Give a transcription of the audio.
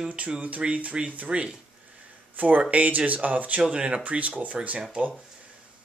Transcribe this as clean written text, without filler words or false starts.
2, 2, 3, 3, 3 for ages of children in a preschool, for example.